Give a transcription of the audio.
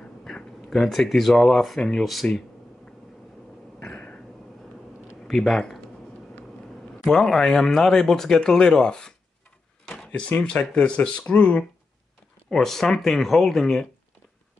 I'm going to take these all off and you'll see. Be back. I am not able to get the lid off. It seems like there's a screw or something holding it.